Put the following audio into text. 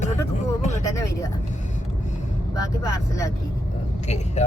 ഇങ്ങോട്ട് പോകുമ്പോ ഇങ്ങോട്ട് തന്നെ വരിക, ബാക്കി പാർസലാക്കി. ഓക്കെ.